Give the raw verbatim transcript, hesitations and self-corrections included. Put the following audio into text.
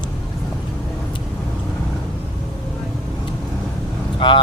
Ah.